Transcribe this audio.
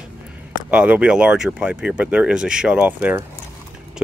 There'll be a larger pipe here, but there is a shutoff there to